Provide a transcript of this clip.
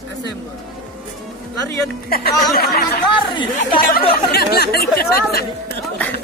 Assemble. Larian. Lari. Lari.